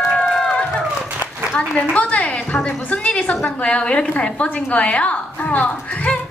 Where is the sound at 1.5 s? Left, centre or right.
Left.